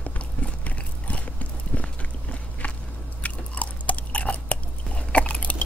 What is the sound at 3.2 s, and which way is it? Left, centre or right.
Chewing, left.